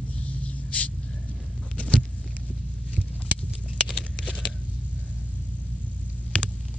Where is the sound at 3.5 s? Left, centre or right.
Right.